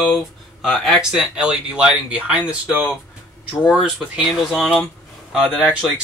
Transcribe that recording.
Accent LED lighting behind the stove, drawers with handles on them that actually